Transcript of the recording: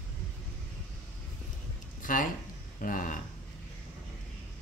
Thái là.